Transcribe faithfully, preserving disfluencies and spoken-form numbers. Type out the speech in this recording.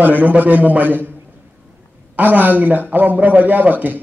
Nomba mumanye abang'ina abamura bari abake.